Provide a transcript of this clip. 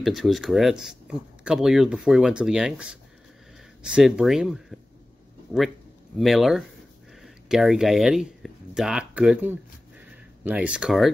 Into his career. It's a couple of years before he went to the Yanks. Sid Bream, Rick Miller, Gary Gaetti, Doc Gooden. Nice card.